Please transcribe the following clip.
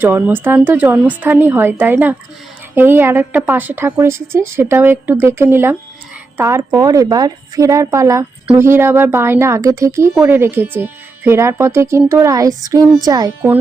জন্মস্থান তো জন্মস্থানই হয়, তাই না? এই আর একটা পাশে ঠাকুর এসেছে, সেটাও একটু দেখে নিলাম। তারপর এবার ফেরার পালা। রুহির আবার বায়না আগে থেকেই করে রেখেছে, ফেরার পথে কিন্তু ওর আইসক্রিম চাই।